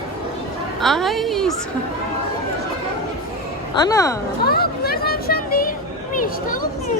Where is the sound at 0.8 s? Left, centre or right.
Centre.